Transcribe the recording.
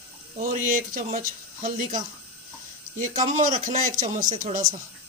और ये 1 चम्मच हल्दी का, ये कम रखना है 1 चम्मच से थोड़ा सा।